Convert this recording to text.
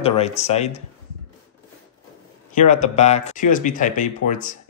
The right side. Here at the back, two USB Type-A ports,